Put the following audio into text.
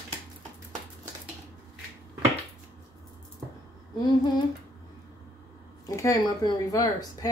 It came up in reverse.